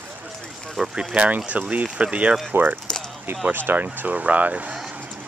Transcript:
We're preparing to leave for the airport. People are starting to arrive.